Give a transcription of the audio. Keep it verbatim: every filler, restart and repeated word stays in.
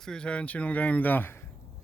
자연치유농장입니다.